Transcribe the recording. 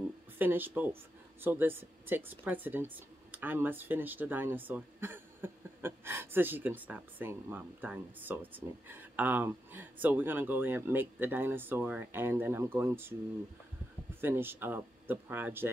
Finish both. So this takes precedence. I must finish the dinosaur. So she can stop saying mom dinosaur to me. So we're going to go ahead and make the dinosaur, and then I'm going to finish up the project.